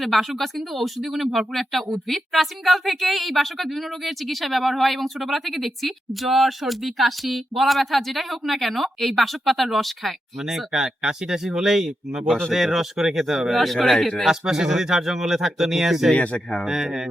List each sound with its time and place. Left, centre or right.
0.0 s speech: centre
10.5 s speech: centre
14.3 s speech: centre
16.1 s speech: left
16.6 s speech: centre